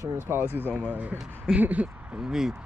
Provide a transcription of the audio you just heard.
Insurance policies on me.